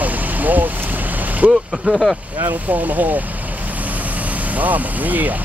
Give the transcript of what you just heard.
Yeah, it'll fall in the hole. Mamma mia.